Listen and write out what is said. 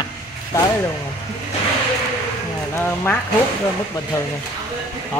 Tới luôn rồi. Nó mát hút mức bình thường rồi.